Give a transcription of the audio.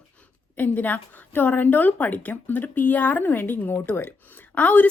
എന്തിനാ? ടൊറന്റോയിൽ പഠിക്കും, എന്നിട്ട് PR-ന് വേണ്ടി ഇങ്ങോട്ട് വരും. ആ ഒരു